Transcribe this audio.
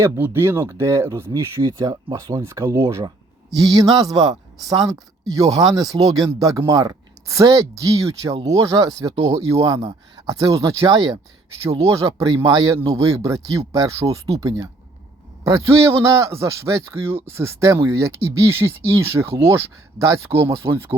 Будинок, де розміщується масонська ложа. Її назва Санкт Йоганнес Логен Дагмар. Це діюча ложа святого Іоанна. А це означає, що ложа приймає нових братів першого ступеня. Працює вона за шведською системою, як і більшість інших лож датського масонського.